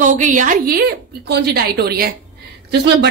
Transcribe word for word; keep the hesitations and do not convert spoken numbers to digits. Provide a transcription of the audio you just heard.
कहोगे यार ये कौन सी डाइट हो रही है जिसमें।